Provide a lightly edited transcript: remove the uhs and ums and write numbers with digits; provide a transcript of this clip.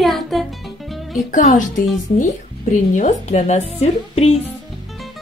И каждый из них принес для нас сюрприз.